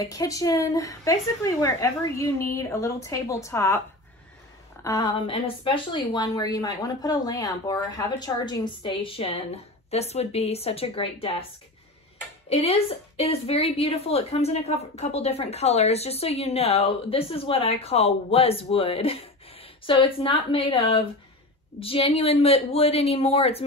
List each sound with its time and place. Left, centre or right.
0.0 s a woman's voice: centre
4.8 s a woman's voice: centre
12.4 s a woman's voice: left